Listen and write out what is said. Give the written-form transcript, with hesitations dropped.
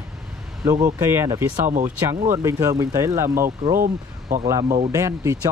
Logo Cayenne ở phía sau màu trắng luôn. Bình thường mình thấy là màu chrome hoặc là màu đen tùy chọn.